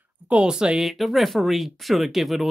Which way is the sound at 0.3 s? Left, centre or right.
Centre.